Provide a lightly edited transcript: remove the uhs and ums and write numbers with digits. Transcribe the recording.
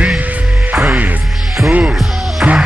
Hand,